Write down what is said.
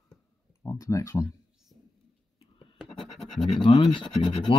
On to the next one. Can we get a diamond? We have a 1.